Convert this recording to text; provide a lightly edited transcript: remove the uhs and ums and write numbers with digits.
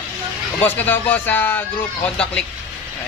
Boss ko daw, boss, sa group Honda Click.